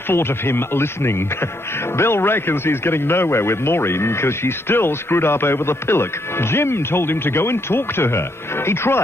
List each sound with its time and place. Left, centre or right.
0.1 s a man's voice: left